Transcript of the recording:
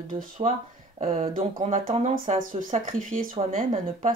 soi. Donc on a tendance à se sacrifier soi-même, à ne pas